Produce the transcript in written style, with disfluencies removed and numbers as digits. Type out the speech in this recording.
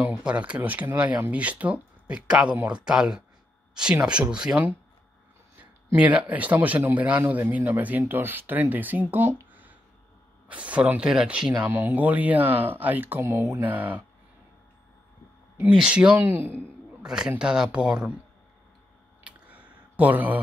Para que los que no la hayan visto, Pecado mortal sin absolución. Mira, estamos en un verano de 1935, frontera China-Mongolia, hay como una misión regentada por